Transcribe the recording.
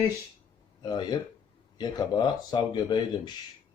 Hayır. Ye kabağı, sav göbeği demiş.